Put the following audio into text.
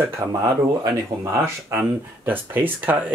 Kamado eine Hommage an das Pace Car